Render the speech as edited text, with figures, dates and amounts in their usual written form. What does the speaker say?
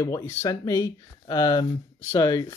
What he sent me. So